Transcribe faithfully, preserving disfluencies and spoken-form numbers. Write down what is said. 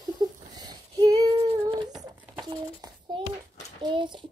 Whose do you think is